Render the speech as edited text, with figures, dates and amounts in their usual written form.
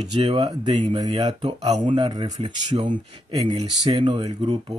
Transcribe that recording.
Lleva de inmediato a una reflexión en el seno del grupo.